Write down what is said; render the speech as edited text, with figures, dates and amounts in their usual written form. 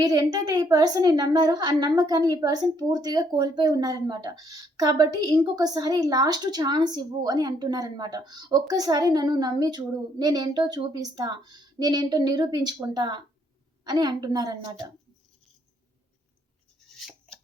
మీరు ఎంతైతే ఈ పర్సన్ని నమ్మారో ఆ నమ్మకాన్ని ఈ పర్సన్ పూర్తిగా కోల్పోయి ఉన్నారనమాట. కాబట్టి ఇంకొకసారి లాస్ట్ ఛాన్స్ ఇవ్వు అని అంటున్నారనమాట. ఒక్కసారి నన్ను నమ్మి చూడు, నేనేంటో చూపిస్తా, నేనేంటో నిరూపించుకుంటా అని అంటున్నారనమాట.